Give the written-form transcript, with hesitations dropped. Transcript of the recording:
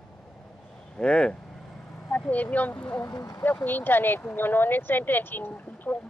Kati ebyo mbizze ku intaneti nyonoone sente nti.